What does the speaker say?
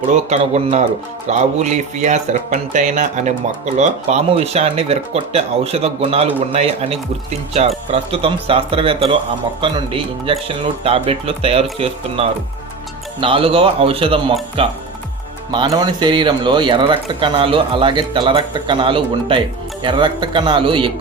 ఎప్పుడో కనుగొన్నారు. రావులీఫియా సెర్పెంటైనా అనే మొక్కలో పాము విషాన్ని విరక్కొట్టే ఔషధ గుణాలు ఉన్నాయి అని గుర్తించారు. ప్రస్తుతం శాస్త్రవేత్తలు ఆ మొక్క నుండి ఇంజెక్షన్లు, టాబ్లెట్లు తయారు చేస్తున్నారు. నాలుగవ ఔషధ మొక్క. మానవుని శరీరంలో ఎర్ర రక్త కణాలు అలాగే తెల్ల రక్త కణాలు ఉంటాయి. ఎర్ర రక్త కణాలు.